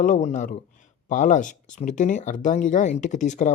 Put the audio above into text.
ఉన్నారు. పాలాష్ స్మృతిని అర్ధాంగిగా ఇంటికి తీసుకురావడం.